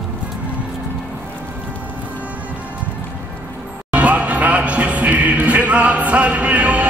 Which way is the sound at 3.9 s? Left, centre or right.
Right.